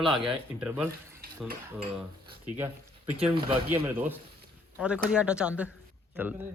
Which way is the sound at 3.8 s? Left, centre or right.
Centre.